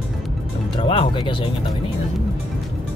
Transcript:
Es un trabajo que hay que hacer en esta avenida, ¿sí?